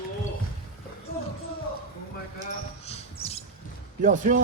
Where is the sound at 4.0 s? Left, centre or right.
Right.